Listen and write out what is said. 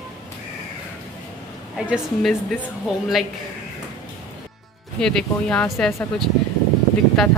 I just miss this home. Like ये देखो, यहाँ से ऐसा कुछ दिखता था।